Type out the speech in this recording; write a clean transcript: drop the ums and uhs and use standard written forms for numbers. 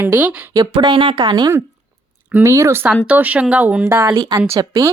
అండి, ఎప్పుడైనా కానీ మీరు సంతోషంగా ఉండాలి అని చెప్పి.